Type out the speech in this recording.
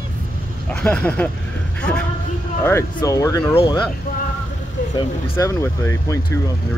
All right, so we're gonna roll with that. 757 with a 0.2 on the